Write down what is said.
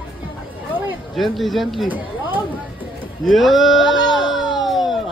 Gently, gently. Yeah!